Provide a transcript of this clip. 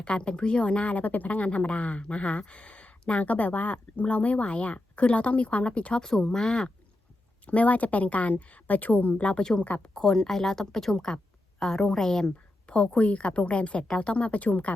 การเป็นผู้ช่วยหัวหน้าแล้วไปเป็นพนักงานธรรมดานะคะ นางก็แบบว่าเราไม่ไหวอะ่ะ คือเราต้องมีความรับผิดชอบสูงมาก ไม่ว่าจะเป็นการประชุมเราประชุมกับคนเราต้องประชุมกับโรงแรม พอคุยกับโรงแรมเสร็จเราต้องมาประชุมกับ